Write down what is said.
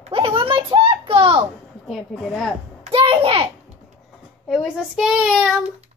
Wait, where'd my taco? You can't pick it up. Dang it! It was a scam!